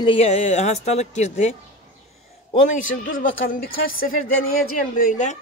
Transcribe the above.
Hastalık girdi. Onun için dur bakalım birkaç sefer deneyeceğim böyle.